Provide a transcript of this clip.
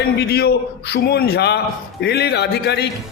BDO Suman ঝা, রেলের আধিকারিক।